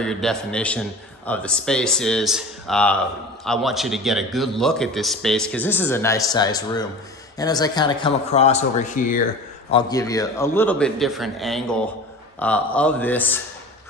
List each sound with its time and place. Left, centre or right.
0.0 s a man's voice: centre